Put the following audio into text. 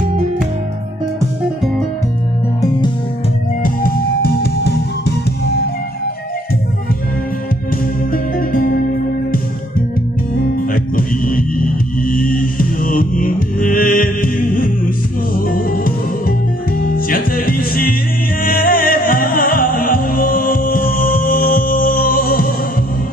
来到异乡的场所，才知人生的航路。